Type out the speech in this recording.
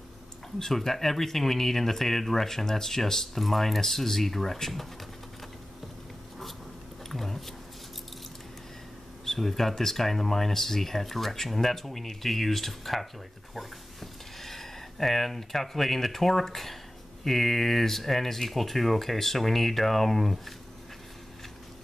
So we've got everything we need in the theta direction. That's just the minus z direction. All right. So we've got this guy in the minus z hat direction, and that's what we need to use to calculate the torque. And calculating the torque is n is equal to, okay, so we need